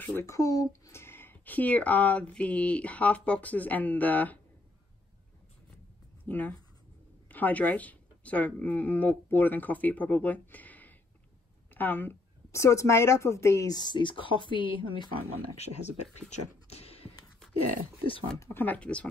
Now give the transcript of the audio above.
Really cool. Here are the half boxes and the, you know, hydrate. So more water than coffee probably. So it's made up of these coffee. Let me find one that actually has a better picture. Yeah, this one. I'll come back to this one.